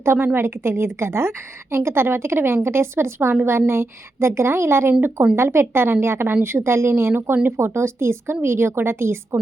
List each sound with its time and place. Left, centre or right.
0.0 s a woman's voice: right